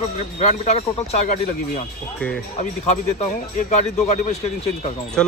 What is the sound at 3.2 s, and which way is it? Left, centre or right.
Speech, left.